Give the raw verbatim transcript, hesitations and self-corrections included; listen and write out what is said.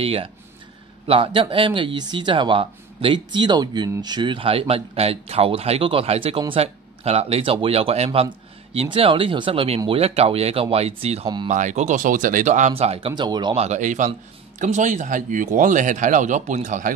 嘅。嗱，一 M 嘅意思即係話你知道圓柱體唔係誒球體嗰個體積公式係啦，你就會有個 M 分。然之後呢條式裏面每一嚿嘢嘅位置同埋嗰個數值你都啱晒，咁就會攞埋個 A 分。咁所以就係如果你係睇漏咗半球體。